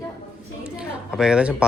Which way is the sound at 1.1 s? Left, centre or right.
Centre.